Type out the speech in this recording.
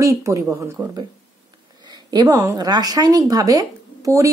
পরিবহন করবে এবং রাসায়নিকভাবে।